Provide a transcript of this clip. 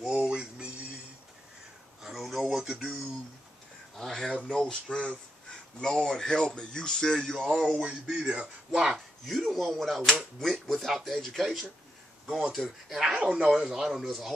Woe is me. I don't know what to do. I have no strength. Lord, help me. You said you'll always be there. Why? You the one when I went without the education. Going to, and I don't know, it's a whole.